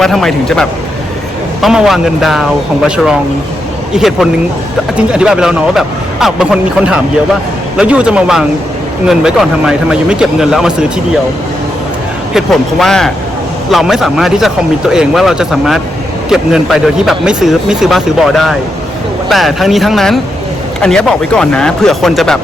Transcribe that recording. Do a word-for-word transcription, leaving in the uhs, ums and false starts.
ว่าทำไมถึงจะแบบ ต้องมาวางเงินดาวน์ของวาชรอง อีกเหตุผลหนึ่งจริงๆอธิบายไปแล้วเนาะว่าแบบอ้าวบางคนมีคนถามเยอะว่า แล้ว you จะมาวางเงินไว้ก่อนทำไมทำไม you ไม่เก็บเงินแล้วเอามาซื้อทีเดียว เหตุผลเพราะว่า เราไม่สามารถที่จะ commit ตัวเองว่าเราจะสามารถเก็บเงินไปโดยที่แบบไม่ซื้อไม่ซื้อบ้าซื้อบอได้ แต่ทั้งนี้ทั้งนั้น อันเนี้ยบอกไว้ก่อนนะเผื่อคนจะแบบ